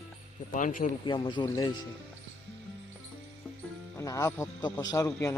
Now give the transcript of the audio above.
કે 500 રૂપિયા મજૂર લે છે અને આ ફક્ત 50 રૂપિયાના.